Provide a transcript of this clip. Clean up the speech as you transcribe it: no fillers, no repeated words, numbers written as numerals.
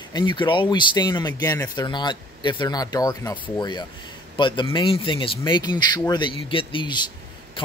And you could always stain them again if they're not dark enough for you. But the main thing is making sure that you get these